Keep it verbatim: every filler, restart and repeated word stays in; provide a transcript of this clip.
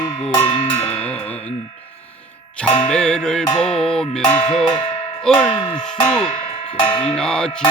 있는 참매를 보면서 얼쑤 객이나.